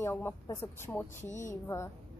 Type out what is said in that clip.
Alguma pessoa que te motiva?